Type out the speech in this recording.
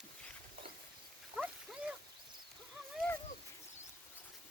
มาเร็ว มาเร็ว